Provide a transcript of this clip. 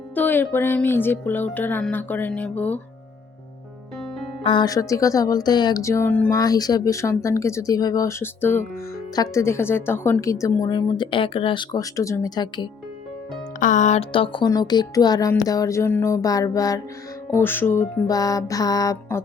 তো এরপরে আমি এই যে পোলাওটা রান্না করে নেব। আর সত্যি কথা বলতে একজন মা হিসাবে সন্তানকে যদি এভাবে অসুস্থ থাকতে দেখা যায় তখন কিন্তু মনের মধ্যে একরাশ কষ্ট জমে থাকে। আর তখন ওকে একটু আরাম দেওয়ার জন্য বারবার ওষুধ বা ভাপ।